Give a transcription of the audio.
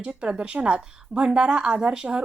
प्रदर्शनात भंडारा आधार शहर.